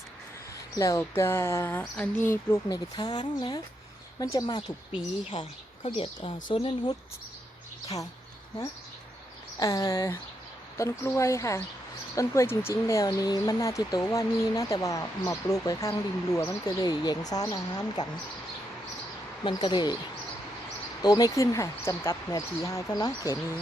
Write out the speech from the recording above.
แล้วก็ อันนี้ปลูกในกระถางนะ มันจะมาทุกปีค่ะ เขาเรียก Sonnenhut ค่ะนะ ต้นกล้วยค่ะ ต้นกล้วยจริงๆแล้วนี่มันน่าจะโตกว่านี้นะ แต่ว่ามาปลูกไว้ข้างริมรั้วมันก็เลยแย่งสารอาหารกัน มันก็เลย โตไม่ขึ้นค่ะจำกัดเนื้อที่ให้เขานะแค่นี้